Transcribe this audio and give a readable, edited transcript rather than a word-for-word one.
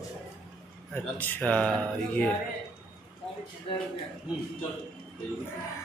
अच्छा ये।